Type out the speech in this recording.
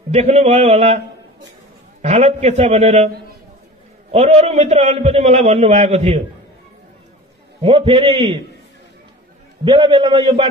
देख्नुभयो होला हालत के छ भनेर। अरू अरू मित्रहरूले पनि मलाई भन्नुभएको थियो। म फेरि बेला बेलामा यो बाटो।